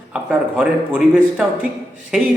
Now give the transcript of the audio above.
আপনার ঘরের পরিবেশটাও ঠিক সেই।